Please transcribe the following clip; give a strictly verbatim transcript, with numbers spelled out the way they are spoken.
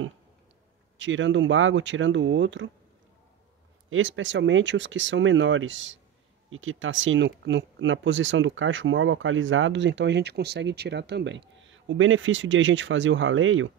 Tirando um bago, tirando o outro, especialmente os que são menores e que tá assim no, no, na posição do cacho mal localizados, então a gente consegue tirar também. O benefício de a gente fazer o raleio